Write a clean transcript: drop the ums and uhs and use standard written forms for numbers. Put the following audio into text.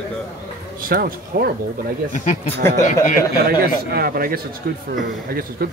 Sounds horrible, but I guess it's good for.